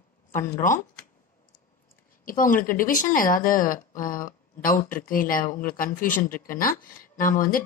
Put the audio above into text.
பண்ணுறோம். இப்போ உங்களுக்கு டிவிஷனில் ஏதாவது டவுட் இருக்குது, இல்லை உங்களுக்கு கன்ஃபியூஷன் இருக்குன்னா நாம் வந்து